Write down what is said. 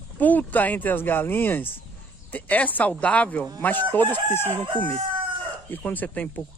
Disputa entre as galinhas é saudável, mas todas precisam comer. E quando você tem pouco